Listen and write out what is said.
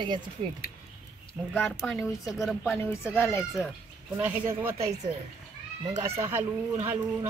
सांडग्याचं पीठ. मग गार पाणी व्हायचं, गरम पाणी व्हायचं घालायचं, पुन्हा ह्याच्यात वतायचं. मग असं हलवून हलवून.